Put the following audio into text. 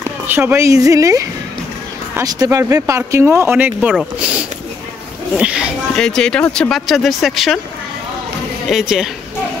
সবাই ইজিলি আসতে পারবে, পার্কিংও অনেক বড়। এই যে এটা হচ্ছে বাচ্চাদের সেকশন। এই যে।